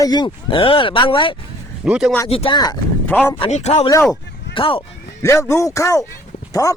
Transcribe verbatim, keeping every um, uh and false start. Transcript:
ยิง เออบังไว้ ดูจังหวะจีจ้า พร้อม อันนี้เข้าเร็ว เข้า เร็วดูเข้า พร้อม